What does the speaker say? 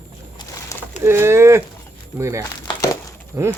เอ๊ะ มือเนี่ย